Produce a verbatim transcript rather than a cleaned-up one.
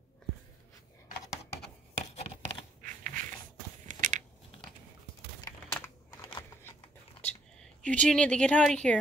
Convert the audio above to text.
You do need to get out of here.